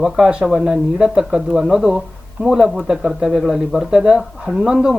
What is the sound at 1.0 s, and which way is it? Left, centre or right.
Speech, centre.